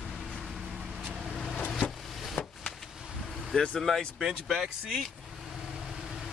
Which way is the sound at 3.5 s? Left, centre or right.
Left.